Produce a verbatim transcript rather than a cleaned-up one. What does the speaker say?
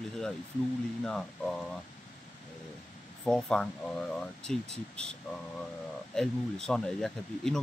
Muligheder i flueliner og øh, forfang og, og T-tips og alt muligt, sådan at jeg kan blive endnu.